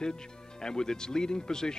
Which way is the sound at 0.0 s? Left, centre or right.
Left.